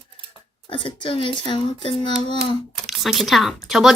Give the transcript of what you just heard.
아, 색종이 잘못됐나봐. 아, 괜찮아. 접어.